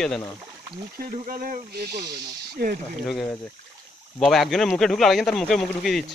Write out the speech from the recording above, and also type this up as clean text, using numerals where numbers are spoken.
না। মুখে ঢুকালে এ করবে না। ঢুকে গেছে বাবা, একজনের মুখে ঢুকলে আরেকজন তার মুখে মুখে ঢুকিয়ে দিচ্ছে।